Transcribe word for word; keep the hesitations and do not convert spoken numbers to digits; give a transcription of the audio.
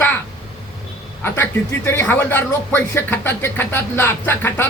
आता कितीतरी हवालदार लोक पैसे खातात, ते खातात, लाचा खातात.